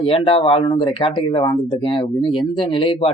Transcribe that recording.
ஏண்டா வாழணுங்கிற கேட்டகரியில வாழ்ந்துட்டு இருக்கேன் அப்படின்னு எந்த நிலைப்பாடு.